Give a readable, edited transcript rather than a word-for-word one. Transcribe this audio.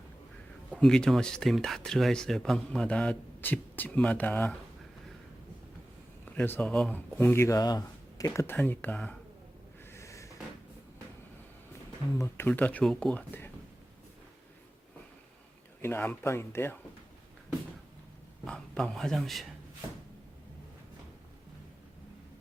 공기정화 시스템이 다 들어가 있어요. 방마다, 집집마다. 그래서 공기가 깨끗하니까 뭐 둘 다 좋을 것 같아요. 여기는 안방인데요. 안방 화장실.